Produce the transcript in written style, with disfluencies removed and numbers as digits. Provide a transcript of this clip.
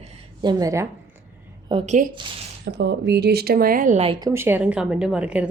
ഞാൻ വരാം. ഓക്കെ, അപ്പോൾ വീഡിയോ ഇഷ്ടമായ ലൈക്കും ഷെയറും കമൻറ്റും മറക്കരുത്.